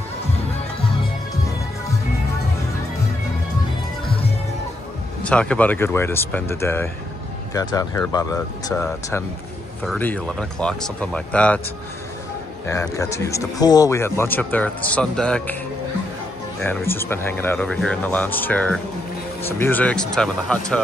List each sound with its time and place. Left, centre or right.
5.2 s speech: centre
9.8 s speech: centre
12.6 s speech: centre
16.6 s speech: centre